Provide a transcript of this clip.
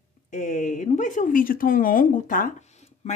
Não vai ser um vídeo tão longo, tá?